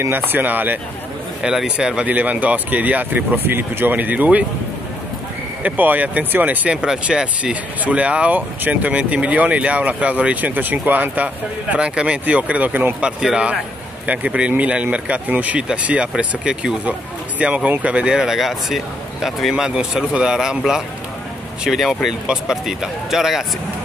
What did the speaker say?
In nazionale è la riserva di Lewandowski e di altri profili più giovani di lui. E poi attenzione sempre al Chelsea su Leao, 120 milioni, Leao una clausola di 150, francamente io credo che non partirà, che anche per il Milan il mercato in uscita sia pressoché chiuso. Stiamo comunque a vedere ragazzi, tanto vi mando un saluto dalla Rambla, ci vediamo per il post partita. Ciao ragazzi!